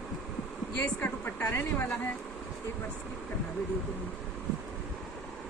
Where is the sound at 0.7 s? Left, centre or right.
Left.